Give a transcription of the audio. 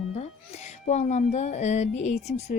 Bu anlamda bir eğitim süreci.